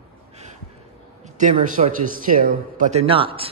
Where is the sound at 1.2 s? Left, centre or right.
Right.